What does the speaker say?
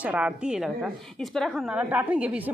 शरारती है लड़का, इस पर रखो ना, डांटेंगे भी इसे।